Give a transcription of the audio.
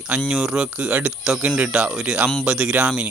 500 രൂപക്ക് അടുത്തൊക്കെ ഉണ്ട് കേട്ടോ ഒരു 50 ഗ്രാമിന്.